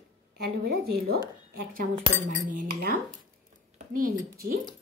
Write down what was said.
Aloe vera জেলও 1 চামচ পরিমাণ নিয়ে নিলাম। নিয়ে নিচ্ছি।